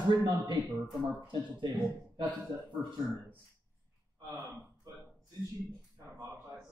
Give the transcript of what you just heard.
Written on paper from our potential table, that's what that first term is. But didn't you kind of modify